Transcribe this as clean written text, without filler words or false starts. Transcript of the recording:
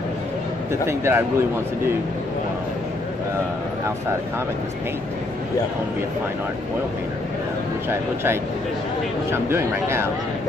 The thing that I really want to do outside of comics is paint. Yeah. I want to be a fine art oil painter, which I'm doing right now.